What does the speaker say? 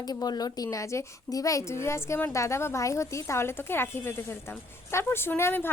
আমাকে বললো টিনা যে দিভাই, তুই যদি আজকে আমার দাদা বা ভাই হতি তাহলে তোকে রাখি বেঁধে ফেলতাম। তারপর শুনে আমি।